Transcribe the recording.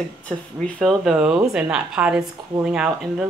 To refill those, and that pot is cooling out in the